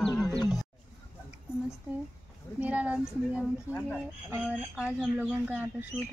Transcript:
नमस्ते, मेरा नाम संध्या मुखी है और आज हम लोगों का यहाँ पे शूट।